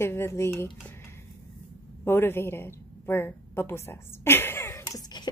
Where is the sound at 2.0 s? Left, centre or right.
Left.